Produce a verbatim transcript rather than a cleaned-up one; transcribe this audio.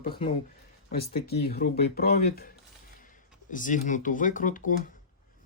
Пихнув ось такий грубий провід, зігнуту викрутку.